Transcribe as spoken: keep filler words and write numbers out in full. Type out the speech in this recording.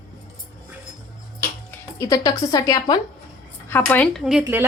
इथं टक्ससाठी आपण हा पॉईंट घेतलेला.